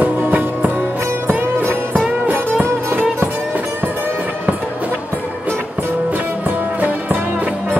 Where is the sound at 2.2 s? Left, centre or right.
Right.